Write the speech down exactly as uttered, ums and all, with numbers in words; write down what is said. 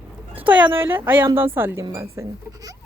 Tut ayağını öyle. Ayağından sallayayım ben seni.